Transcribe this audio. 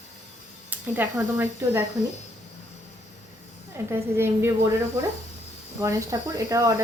এটা এখনও তোমরা একটুও দেখোনি। এটা হচ্ছে যে এমবিএ বোর্ডের ওপরে গণেশ ঠাকুর, এটাও অর্ডার।